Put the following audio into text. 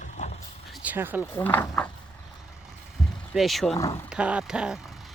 Çakıl kum 5-10 tahta.